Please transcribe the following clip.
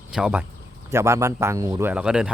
ชาวบ้านบ้านปางงูด้วย เราก็เดินทาง